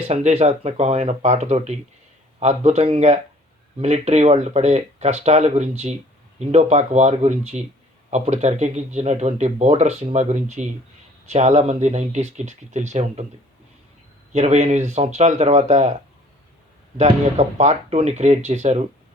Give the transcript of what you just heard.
సందేశాత్మకమైన పాటతోటి అద్భుతంగా మిలిటరీ వాళ్ళు పడే కష్టాల గురించి, ఇండో పాక్ వార్ గురించి, అప్పుడు తెరకెక్కించినటువంటి బోర్డర్ సినిమా గురించి చాలామంది 90s కిడ్స్కి తెలిసే ఉంటుంది. 28 సంవత్సరాల తర్వాత దాని యొక్క పార్ట్ 2ని క్రియేట్ చేశారు.